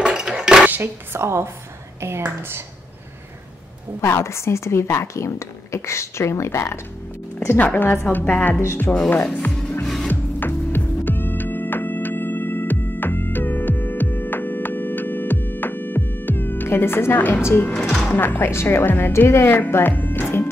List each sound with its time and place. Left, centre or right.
0.0 s dishes: centre
0.7 s speech: right
1.2 s speech: right
4.0 s a woman's voice: left
7.5 s a woman's voice: left
8.9 s speech: centre
9.5 s music: centre
10.0 s music: left
18.1 s a woman's voice: left